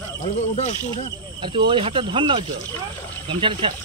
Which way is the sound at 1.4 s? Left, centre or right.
Centre.